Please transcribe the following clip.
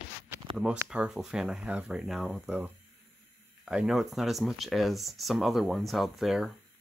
The most powerful fan I have right now, though. I know it's not as much as some other ones out there.